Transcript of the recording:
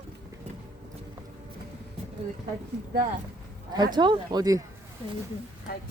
여기 잘 친다. 잘 쳐? 어디? 잘.